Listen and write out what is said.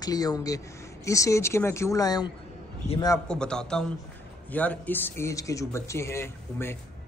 लिए होंगे। इस एज के मैं क्यों लाया हूँ ये मैं आपको बताता हूँ यार। इस एज के जो बच्चे हैं वो मैं